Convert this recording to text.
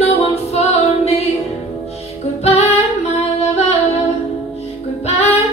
No one for me. Goodbye, my lover. Goodbye.